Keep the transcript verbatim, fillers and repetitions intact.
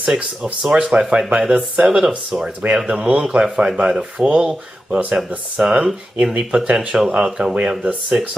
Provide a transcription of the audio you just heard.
Six of Swords clarified by the Seven of Swords. We have the Moon clarified by the Fool. We also have the Sun. In the potential outcome, we have the Six.